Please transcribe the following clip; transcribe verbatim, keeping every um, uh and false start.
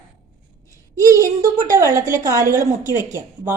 ഈ ഇന്ദുപ്പിട്ട വെള്ളത്തിൽ കാലുകൾ മുക്കി വെക്കുക.